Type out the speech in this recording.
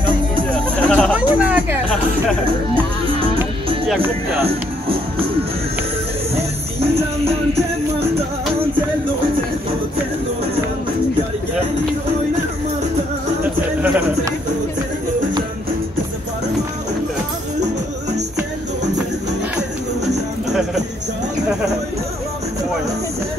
Een rondje maken. Ja, klopt ja. Mooi.